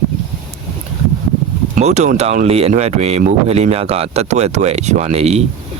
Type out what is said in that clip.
မုတ်တုံတောင်လေအနွဲ့တွင်မိုးဖွဲလေးများကတသွက်သွက်ရွာနေ၏။